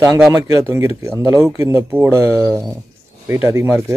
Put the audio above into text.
தாங்காமல் கீழே தொங்கியிருக்கு. அந்த அளவுக்கு இந்த பூவோட வெயிட் அதிகமாக இருக்குது.